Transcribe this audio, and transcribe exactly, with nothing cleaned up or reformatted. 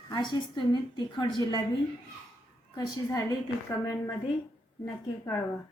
अशीच तुम्ही तिखट जिलेबी कशी झाली ती कमेंटमध्ये नक्की कळवा.